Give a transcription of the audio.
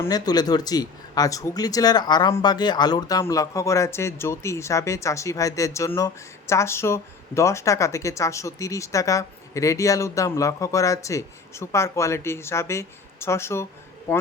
সামনে তুলে ধরছি। আজ হুগলি জেলার আরামবাগে আলুর দাম লক্ষ্য করা যাচ্ছে জ্যোতি হিসাবে চাষি ভাইদের জন্য 410 টাকা থেকে 430 টাকা। রেডি আলুর দাম লক্ষ্য করা যাচ্ছে সুপার কোয়ালিটি হিসাবে 600।